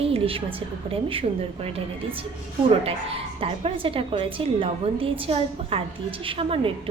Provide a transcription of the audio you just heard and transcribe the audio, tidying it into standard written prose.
এই ইলিশ মাছের উপরে আমি সুন্দর করে ঢেলে দিয়েছি পুরোটাই। তারপরে যেটা করেছি, লবণ দিয়েছি অল্প আর দিয়েছি সামান্য একটু।